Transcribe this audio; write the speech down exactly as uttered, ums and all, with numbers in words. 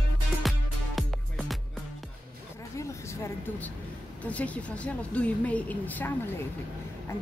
Vrijwilligerswerk doet, dan zit je vanzelf, doe je mee in die samenleving. En